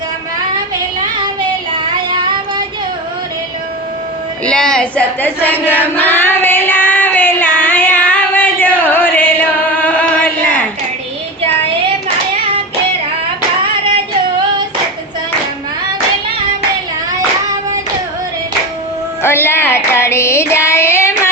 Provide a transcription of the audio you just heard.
માં વેલા વેલા આવજો રે લોલ. સત્સંગમાં વેલા વેલા આવજો રે લોલ. ટળી જાય માયા કેરા ભાર જો, સત્સંગમાં વેલા વેલા આવજો રે લોલ. ઓલા ટળી જાય.